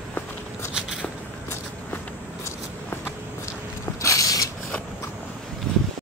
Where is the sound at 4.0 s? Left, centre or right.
Left.